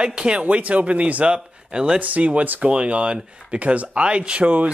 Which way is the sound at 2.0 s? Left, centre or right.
Right.